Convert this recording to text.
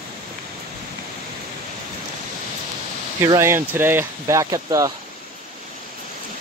Here I am today, back at the